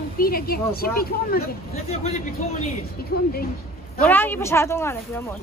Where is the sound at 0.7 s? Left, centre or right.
Left.